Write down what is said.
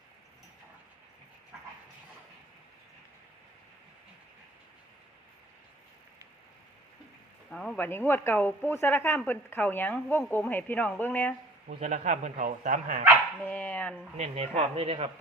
เอาบัดนี้งวดเก่าปู่สารคามเพิ่นเข้าหยังวงกลมให้พี่น้องเบิ่งแหน่ ปู่สารคามเพิ่นเขา35ครับ แม่น เน้นให้พร้อมเลยเลยครับ